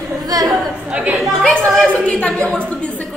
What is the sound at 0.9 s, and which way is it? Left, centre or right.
Speech, right.